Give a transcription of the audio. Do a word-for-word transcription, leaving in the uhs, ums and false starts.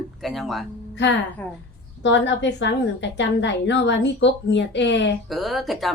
ก็ยังว่า ค่ะ ค่ะ ตอนเอาไปฝังนั่นก็จำได้เนาะว่ามีกกเหียดแอ เออก็จำ